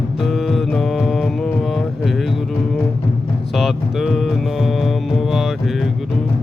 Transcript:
Satnam Waheguru, Satnam Waheguru.